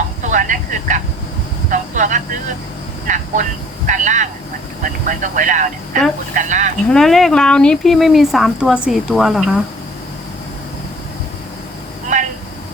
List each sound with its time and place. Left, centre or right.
0.3 s vehicle: right
3.1 s speech: right
6.8 s speech: centre